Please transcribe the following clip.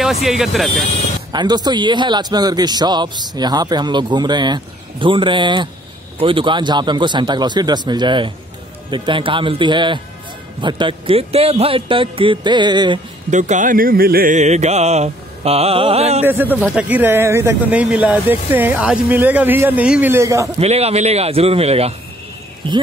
बस यही करते रहते हैं। एंड दोस्तों ये है लाजपत नगर की शॉप्स। यहाँ पे हम लोग घूम रहे हैं, ढूंढ रहे हैं कोई दुकान जहाँ पे हमको सांता क्लॉज की ड्रेस मिल जाए। देखते हैं कहाँ मिलती है। भटकते भटकते दुकान मिलेगा। 2 घंटे से तो भटक ही रहे हैं, अभी तक तो नहीं मिला है। देखते हैं आज मिलेगा भी या नहीं मिलेगा। मिलेगा मिलेगा, जरूर मिलेगा। ये।